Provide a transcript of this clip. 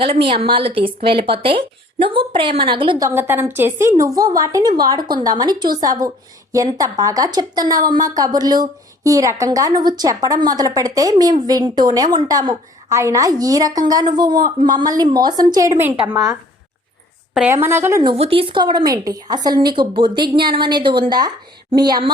మీ అమ్మాళ్ళు తీసుకువెళ్ళిపోతే నువ్వు ప్రేమ నగలు దొంగతనం చేసి నువ్వు వాటిని వాడుకుందామని చూసావు. ఎంత బాగా చెప్తున్నావమ్మా కబుర్లు. ఈ రకంగా నువ్వు చెప్పడం మొదలు పెడితే మేం వింటూనే ఉంటాము. అయినా ఈ రకంగా నువ్వు మమ్మల్ని మోసం చేయడం ఏంటమ్మా? ప్రేమ నగలు నువ్వు తీసుకోవడం ఏంటి? అసలు నీకు బుద్ధి జ్ఞానం అనేది ఉందా? మీ అమ్మ